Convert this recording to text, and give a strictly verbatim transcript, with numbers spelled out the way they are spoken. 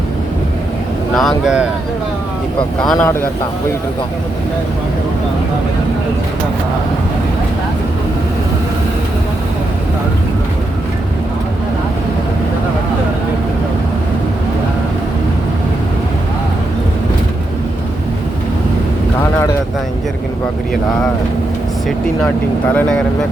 நாங்கள் இப்போ கானாடு காத்தான் போயிட்டு இருக்கோம். கானாடு காத்தான் எங்கே இருக்குன்னு பார்க்குறீங்களா? செட்டிநாட்டின் தலைநகரமே.